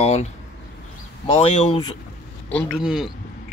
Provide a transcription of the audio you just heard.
On miles 100.